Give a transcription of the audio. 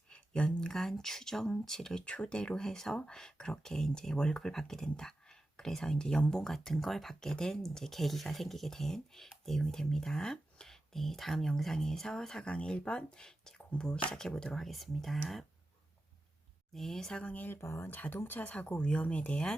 연간 추정치를 토대로 해서 그렇게 이제 월급을 받게 된다. 그래서 이제 연봉 같은 걸 받게 된 이제 계기가 생기게 된 내용이 됩니다. 네, 다음 영상에서 4강의 1번 공부 시작해 보도록 하겠습니다. 네, 4강의 1번 자동차 사고 위험에 대한.